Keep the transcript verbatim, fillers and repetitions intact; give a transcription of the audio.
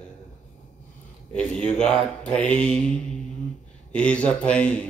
If you got pain, he's a pain.